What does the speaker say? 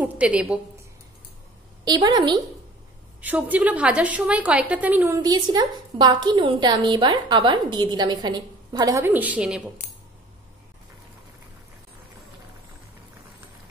ফুটতে দেব। এবার আমি সবজিগুলো ভাজার সময় কয়েকটাতে আমি নুন দিয়েছিলাম, বাকি নুনটা আমি এবার আবার দিয়ে দিলাম এখানে, ভালোভাবে মিশিয়ে নেব।